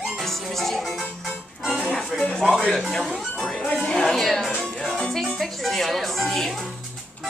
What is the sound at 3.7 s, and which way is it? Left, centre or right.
A woman's voice, centre.